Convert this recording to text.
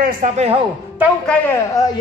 Sa pei hao, tüo kaiye,